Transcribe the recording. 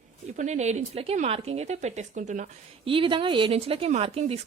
ఇప్పుడు నేను 7 ఇంచులకి మార్కింగ్ అయితే పెట్టేసుకుంటున్నా. ఈ విధంగా 7 ఇంచులకి మార్కింగ్.